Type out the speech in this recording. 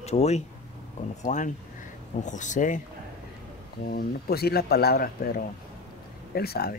Chuy, con Juan, con José, con, no puedo decir la palabra, pero él sabe.